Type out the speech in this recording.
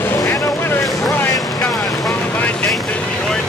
And the winner is Brian Scott, followed by Nathan Short.